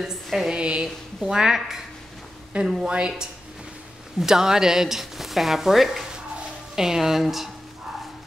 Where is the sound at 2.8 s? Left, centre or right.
Centre.